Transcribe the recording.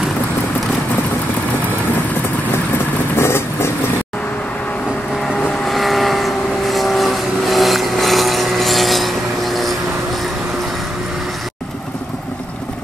(no speech)